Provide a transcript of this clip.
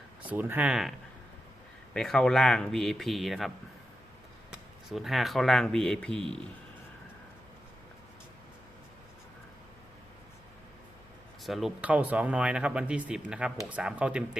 05 ไปเข้าล่าง VIP นะครับ 05 เข้าล่าง VIP สรุปเข้า2น้อยนะครับ วันที่ 10 นะครับ 63 เข้าเต็ม